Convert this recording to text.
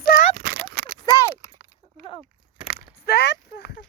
Stop! Stay! Step!